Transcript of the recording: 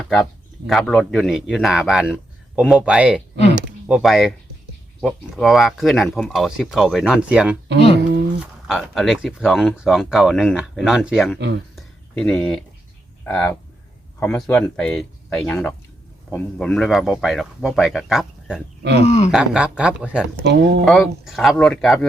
กลับรถอยู่นี่อยู่หน้าบ้าน ผมบ่ไป บ่ไปเพราะว่าคืนนั้นผมเอา19ไปนอนเสียง เอาเลข12 291นะไปนอนเสียง ที่นี่เขามาส่วนไปหยังดอก ผมเลยว่าบ่ไปดอกบ่ไปก็กลับซั่น กลับกลับกลับว่าซั่น โอ้ เขาขับรถกลับอยู่